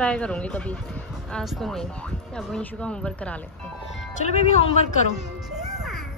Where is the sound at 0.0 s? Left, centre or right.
Centre.